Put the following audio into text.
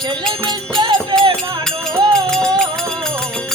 చెల్లిపించే ప్రేమను.